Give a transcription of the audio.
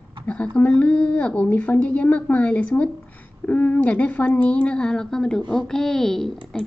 นะคะ ก็มาเลือกโอ้มีฟอนต์เยอะแยะมากมายเลยสมมติ อยากได้ฟอนต์นี้นะคะ เราก็มาดูโอเคได้